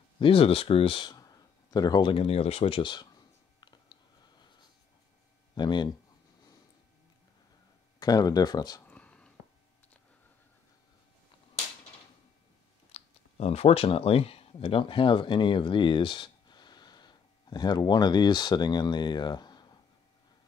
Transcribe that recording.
These are the screws that are holding in the other switches. I mean, kind of a difference. Unfortunately, I don't have any of these. I had one of these sitting in the